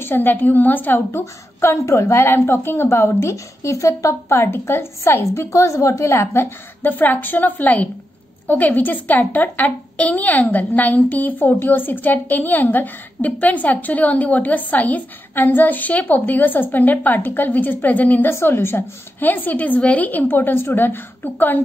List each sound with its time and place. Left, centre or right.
0.0 s a woman's voice: left
6.9 s a woman's voice: left
18.3 s a woman's voice: left